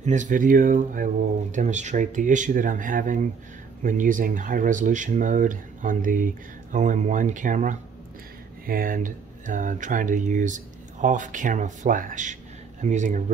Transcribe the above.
In this video, I will demonstrate the issue that I'm having when using high resolution mode on the OM1 camera and trying to use off-camera flash. I'm using a